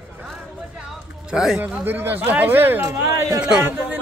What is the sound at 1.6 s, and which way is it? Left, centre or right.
Speech, right.